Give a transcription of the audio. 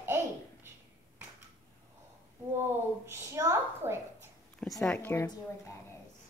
H. Whoa, chocolate. What's that, Kira? I have no idea what that is.